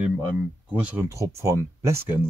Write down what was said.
Neben einem größeren Trupp von Blässgänsen.